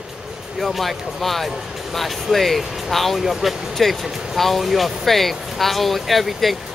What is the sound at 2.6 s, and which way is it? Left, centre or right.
Speech, centre.